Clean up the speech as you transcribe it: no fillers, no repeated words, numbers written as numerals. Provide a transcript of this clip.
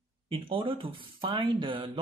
In order to find the